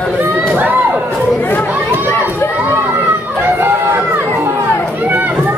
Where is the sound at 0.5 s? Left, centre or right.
Right.